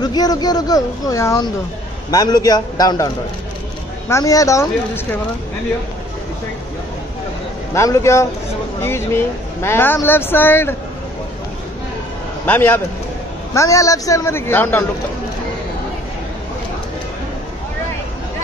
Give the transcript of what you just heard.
रुकिए रुकिए रुको रुको, यहाँ ऑन दो। Ma'am look here, down down down. Ma'am ये down this camera. Ma'am look here, excuse me ma'am. Ma'am left side. Ma'am यहाँ पे। मैम यहाँ लेफ्ट साइड में देखिए। Down down look.